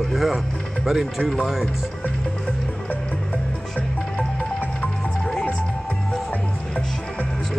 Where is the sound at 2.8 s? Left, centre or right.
Left.